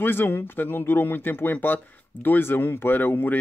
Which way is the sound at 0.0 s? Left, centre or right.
Left.